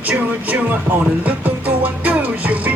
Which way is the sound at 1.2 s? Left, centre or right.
Right.